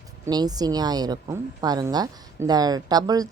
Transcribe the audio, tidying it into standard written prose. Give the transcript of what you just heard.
ஃபினிஷிங்காக இருக்கும். பாருங்கள், இந்த டபுள்.